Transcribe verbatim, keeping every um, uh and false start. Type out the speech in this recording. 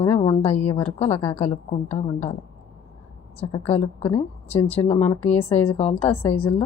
ఉండ అయ్యే వరకు అలా కలుపుకుంటూ ఉండాలి. చక్కగా కలుపుకుని చిన్న చిన్న మనకి ఏ సైజు కావాలో ఆ సైజుల్లో.